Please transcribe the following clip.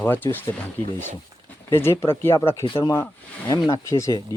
હવા ચુસ્ત ઢાંકી દઈશું. એટલે જે પ્રક્રિયા આપણા ખેતરમાં એમ નાખીએ છીએ.